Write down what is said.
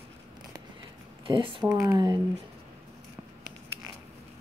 This one.